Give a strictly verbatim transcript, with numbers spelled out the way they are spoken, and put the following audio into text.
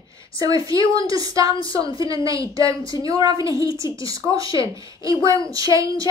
So if you understand something and they don't, and you're having a heated discussion, it won't change.